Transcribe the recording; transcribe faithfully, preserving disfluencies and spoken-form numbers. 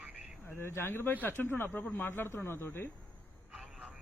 అదే జహాంగీర్ భాయ్ టచ్ ఉంటుండు, అప్పుడప్పుడు మాట్లాడుతున్నాడు నాతోటి.